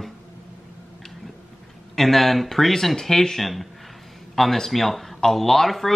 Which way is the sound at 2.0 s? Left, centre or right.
Centre.